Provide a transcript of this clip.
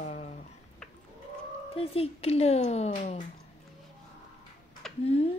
Ito si Glo.